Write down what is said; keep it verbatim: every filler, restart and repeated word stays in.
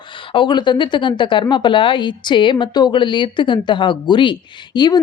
ಅವುಗಳು ತಂದಿರತಕ್ಕಂಥ ಕರ್ಮಫಲ, ಇಚ್ಛೆ ಮತ್ತು ಅವುಗಳಲ್ಲಿ ಇರ್ತಕ್ಕಂತಹ ಗುರಿ, ಈ ಒಂದು.